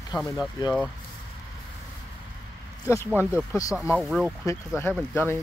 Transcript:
Coming up, y'all. Just wanted to put something out real quick because I haven't done